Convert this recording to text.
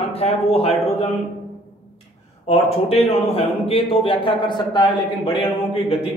है वो हाइड्रोजन और छोटे जो अणु हैं उनके तो व्याख्या कर सकता है, लेकिन बड़े अणुओं की गति।